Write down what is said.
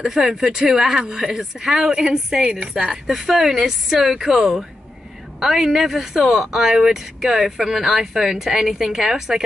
The phone for 2 hours. How insane is that? The phone is so cool. I never thought I would go from an iPhone to anything else.